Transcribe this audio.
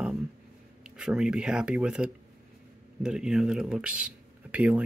for me to be happy with it, that it looks appealing.